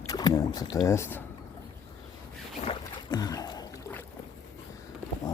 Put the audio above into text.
Nie wiem, co to jest.